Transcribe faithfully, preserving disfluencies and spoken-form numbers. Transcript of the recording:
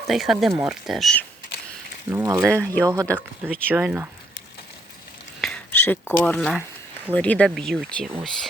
Та й Хадемор теж. Ну, але ягода, звичайно, шикарна. Флоріда Б'юті. Ось.